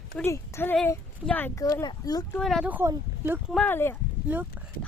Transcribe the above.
ดูดิ ทะเลใหญ่เกินอะลึกด้วยนะทุกคน ลึกมากเลยอะลึก